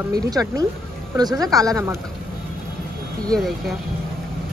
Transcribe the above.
मीठी चटनी, फिर उसमें से काला नमक। ये देखिए।